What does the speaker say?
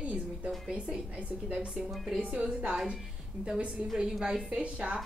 Então pensa aí, né? Isso aqui deve ser uma preciosidade. Então esse livro aí vai fechar.